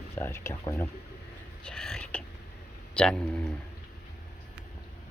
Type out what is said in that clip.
자, 이렇게 갖고 이놈. 자, 이렇게 짠.